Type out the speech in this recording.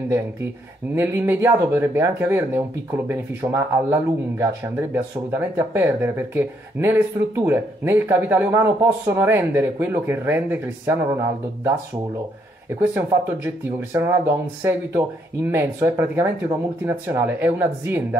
Dipendenti, nell'immediato potrebbe anche averne un piccolo beneficio, ma alla lunga ci andrebbe assolutamente a perdere, perché né le strutture né il capitale umano possono rendere quello che rende Cristiano Ronaldo da solo. E questo è un fatto oggettivo. Cristiano Ronaldo ha un seguito immenso, è praticamente una multinazionale, è un'azienda.